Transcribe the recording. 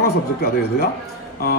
Subject അത് എഴുതുക.